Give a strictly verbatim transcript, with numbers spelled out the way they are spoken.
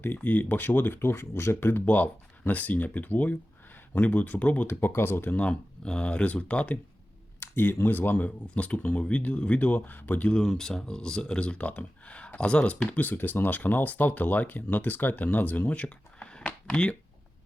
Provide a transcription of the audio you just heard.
І бахчоводи, хто вже придбав насіння підвою, вони будуть випробувати, показувати нам результати. І ми з вами в наступному відео поділимося з результатами. А зараз підписуйтесь на наш канал, ставте лайки, натискайте на дзвіночок і.